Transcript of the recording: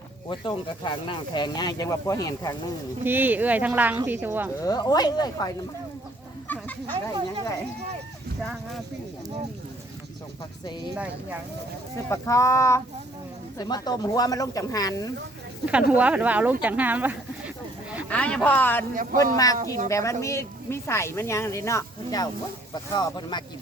โอ้ย ต้มกับขางหน้าแข็งง่ายจังว่าพ่อเห็นขางหนึ่ง พี่เอื้อยทั้งลังพี่ช่วง เออ โอ้ย เอื้อยข่อยนะ ได้ยังเอื้อย จ้าพี่ ส่งผักซี ได้ยัง ซื้อปลาคอ ซื้อมาต้มหัวมันลงจังหัน คันหัวเพิ่นว่าเอาลงจังหันว่า อ้าว อย่าพอเพิ่นมากินแบบมันมีใส่มันยังเลยเนาะ เจ้าปลาคอเพิ่นมากิน